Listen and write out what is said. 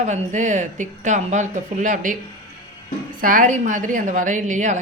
வந்து திக்காக அம்பாளுக்கு ஃபுல்லாக அப்படியே சாரி மாதிரி அந்த வளையல்லையே.